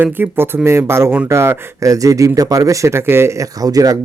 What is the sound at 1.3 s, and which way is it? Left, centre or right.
Speech, right.